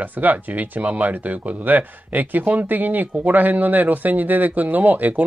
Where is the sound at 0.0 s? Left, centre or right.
Right.